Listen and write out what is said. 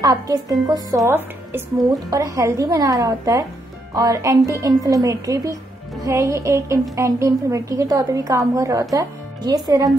आपके स्किन को soft, smooth और हेल्दी बना रहा होता है और एंटी इन्फ्लेमेटरी भी है। ये एक एंटी इन्फ्लेमेटरी के तौर पे भी काम कर रहा होता है। ये सीरम।